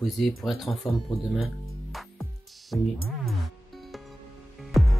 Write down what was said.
Poser pour être en forme pour demain. Bonne nuit.